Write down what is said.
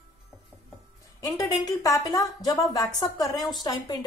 Interdental papilla जब आप वैक्सअप कर रहे हैं उस टाइम पे।